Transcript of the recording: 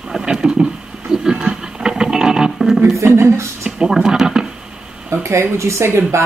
You're finished? Okay, would you say goodbye?